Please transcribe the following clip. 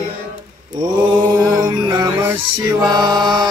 ओम नमः शिवाय.